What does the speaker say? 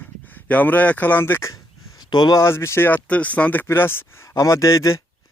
Yağmura yakalandık. Dolu az bir şey attı. Islandık biraz ama değdi.